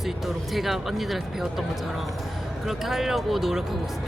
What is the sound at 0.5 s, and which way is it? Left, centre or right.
Speech, centre.